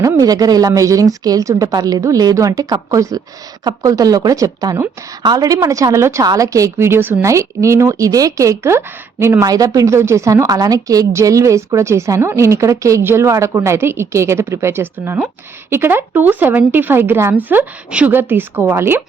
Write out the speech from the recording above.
మీ దగ్గర ఇలా measuring scales ఉంటే పర్లేదు, లేదు అంటే కప్ కొలతల్లో కూడా చెప్తాను. ఆల్రెడీ మన ఛానల్లో చాలా కేక్ వీడియోస్ ఉన్నాయి. నేను ఇదే కేక్ నేను మైదా పిండితో చేశాను, అలానే కేక్ జెల్ వేసి కూడా చేశాను. నేను ఇక్కడ కేక్ జెల్ వాడకుండా అయితే ఈ కేక్ అయితే ప్రిపేర్ చేస్తున్నాను. ఇక్కడ 275 గ్రామ్స్ షుగర్ తీసుకోవాలి.